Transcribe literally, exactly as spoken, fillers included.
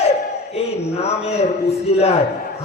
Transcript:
এই নামের উসিলায়।